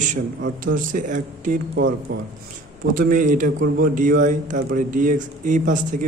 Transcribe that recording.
অর্থ হচ্ছে একটির পর পর। প্রথমে এটা করব ডিওয়াই, তারপরে ডিএক্স, এই পাশ থেকে।